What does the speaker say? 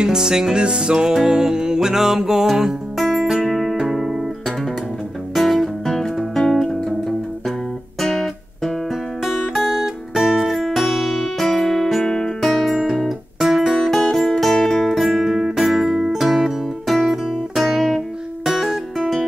Sing this song when I'm gone.